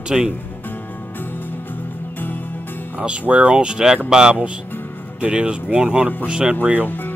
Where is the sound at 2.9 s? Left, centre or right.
Right.